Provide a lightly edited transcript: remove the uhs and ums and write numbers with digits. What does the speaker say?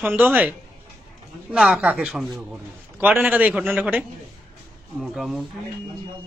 সন্দেহ হয়? না, কাকে সন্দেহ করবে? কটা নাগাদ এই ঘটনাটা ঘটে? মোটামুটি।